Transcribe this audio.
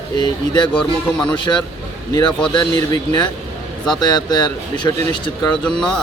এই ঈদে গরমুখ মানুষের নিরাপদে নির্বিঘ্নে যাতায়াতের বিষয়টি নিশ্চিত করার জন্য।